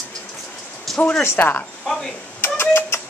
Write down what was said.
Pooter stop. Puppy. Puppy.